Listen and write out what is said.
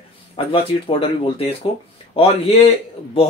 अजवा seed powder भी बोलते हैं इसको। और ये बहुत